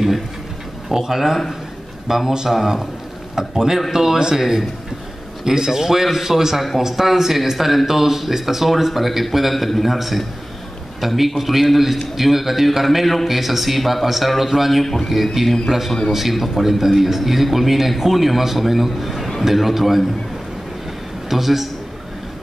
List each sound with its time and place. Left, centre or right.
0.8 s speech: centre
5.4 s a man's voice: centre
21.3 s a man's voice: centre